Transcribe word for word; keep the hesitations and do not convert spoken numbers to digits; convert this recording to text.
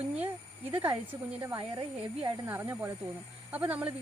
കുഞ്ഞ് ഇത് കഴിച്ച് കുഞ്ഞിന്റെ വയറ് ഹെവി ആയിട്ട് നിറഞ്ഞ പോലെ തോന്നും. അപ്പോൾ നമ്മൾ.